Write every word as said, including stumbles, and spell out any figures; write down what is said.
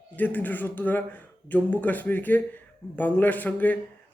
যে তিনশো সত্তর ধারা জম্মু কাশ্মীরকে বাংলার সঙ্গে।